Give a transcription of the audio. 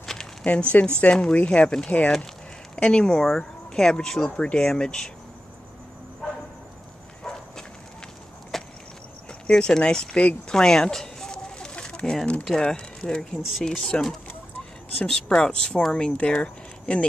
And since then we haven't had any more cabbage looper damage. Here's a nice big plant, and there you can see some sprouts forming there in the